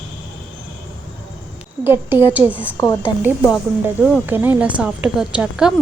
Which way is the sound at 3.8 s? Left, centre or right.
Centre.